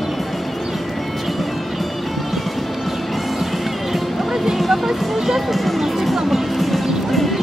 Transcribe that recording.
Добрый день, вы попросите участвовать у нас реклама?